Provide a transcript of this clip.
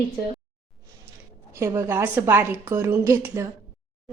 हे बघा, असं बारीक करून घेतलं.